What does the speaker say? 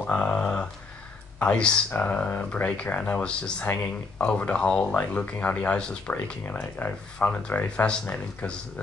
Ice breaker, and I was just hanging over the hull, like looking how the ice was breaking, and I found it very fascinating because